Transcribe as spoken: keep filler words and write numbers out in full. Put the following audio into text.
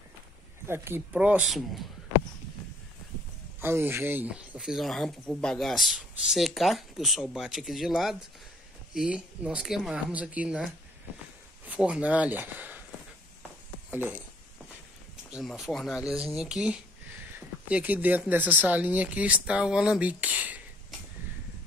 Aqui próximo ao engenho, eu fiz uma rampa pro bagaço secar, que o sol bate aqui de lado, e nós queimarmos aqui na fornalha. Olha aí. Fiz uma fornalhazinha aqui. E aqui dentro dessa salinha aqui está o alambique.